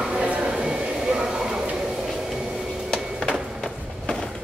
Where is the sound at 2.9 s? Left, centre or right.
Centre.